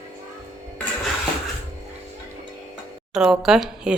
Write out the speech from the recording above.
ಅವಕ್ಕ.